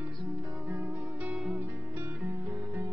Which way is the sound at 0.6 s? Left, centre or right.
Right.